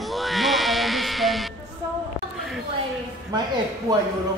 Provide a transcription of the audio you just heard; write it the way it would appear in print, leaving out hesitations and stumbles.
No, I understand. So ป่วย My เอกป่วยอยู่โรง